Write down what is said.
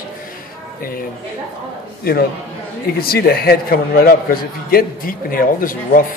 And you know, you can see the head coming right up, because if you get deep in here, all this rough